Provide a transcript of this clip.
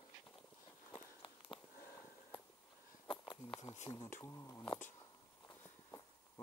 Auf jeden Fall viel Natur und.